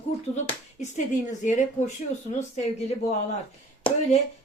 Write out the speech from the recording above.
Kurtulup istediğiniz yere koşuyorsunuz sevgili boğalar. Böyle.